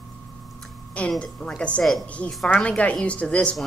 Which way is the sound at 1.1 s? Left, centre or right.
Centre.